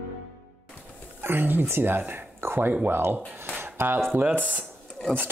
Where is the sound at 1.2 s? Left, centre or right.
Right.